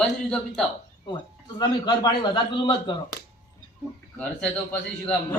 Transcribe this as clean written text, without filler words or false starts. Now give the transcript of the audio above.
બાજરી તો પીતા હો. ઓય, તો તમે ઘર પાણી વધારે પેલું મત કરો. ઘર છે તો પછી શું કામ?